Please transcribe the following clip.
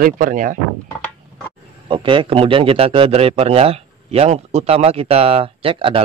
Drivernya. Oke, kemudian kita ke drivernya. Yang utama kita cek adalah